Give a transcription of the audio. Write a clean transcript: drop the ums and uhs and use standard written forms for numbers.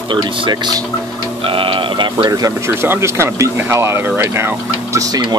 36 evaporator temperature. So I'm just kind of beating the hell out of it right now, just seeing what